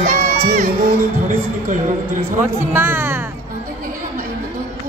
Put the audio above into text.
제 외모는 변했으니까 여러분들의 사랑을 거짓말. Tôi nghĩ là ngoại hình của tôi cũng.